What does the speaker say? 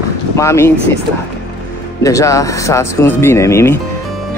Mami insistă. Deja s-a ascuns bine Mimi.